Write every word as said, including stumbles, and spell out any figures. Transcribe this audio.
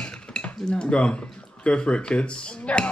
No. Go on. Go for it, kids.